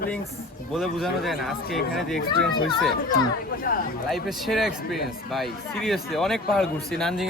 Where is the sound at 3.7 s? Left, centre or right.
Left.